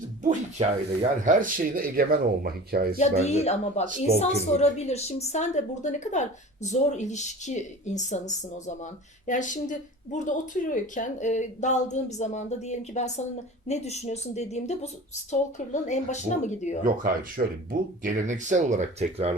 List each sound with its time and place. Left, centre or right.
0.2 s speech: right
3.0 s a woman's voice: left
3.8 s speech: right
4.2 s a woman's voice: left
16.8 s speech: right